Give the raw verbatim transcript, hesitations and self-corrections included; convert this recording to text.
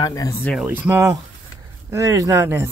Not necessarily small. There's not necessarily.